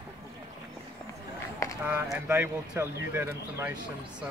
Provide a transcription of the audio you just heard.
And they will tell you that information. So.